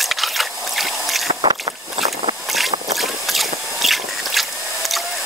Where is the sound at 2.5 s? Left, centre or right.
Centre.